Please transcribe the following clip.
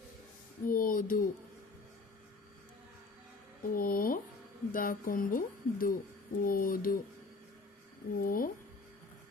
ಓದು. ಓ ದ ಕೊಂಬು ದು, ಓದು. ಓ.